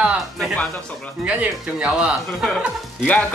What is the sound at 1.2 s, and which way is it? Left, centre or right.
Speech, centre.